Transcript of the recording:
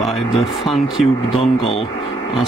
By the FunCube dongle.